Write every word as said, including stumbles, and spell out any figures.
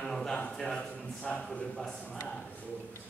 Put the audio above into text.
Tante altre, un sacco di bastonate.